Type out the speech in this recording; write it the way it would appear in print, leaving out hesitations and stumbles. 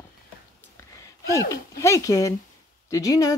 Hey kid, did you know